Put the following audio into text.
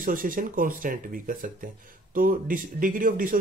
Dissociation constant भी कह सकते हैं। तो डिग्री ऑफ।